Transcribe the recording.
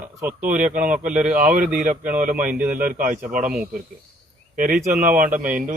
സ്വത്ത് ഊരിയേക്കണം എന്നൊക്കെ ഉള്ളൊരു ആ ഒരു ഇതിലൊക്കെയാണ് ഓലെ മൈൻഡ് എന്നുള്ള ഒരു കാഴ്ചപ്പാടാ മൂപ്പർക്ക്. പെരീ ചെന്നാ വേണ്ട മൈൻഡ്.